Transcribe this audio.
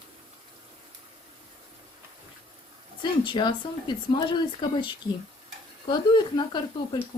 Цим часом підсмажились кабачки. Кладу їх на картопельку.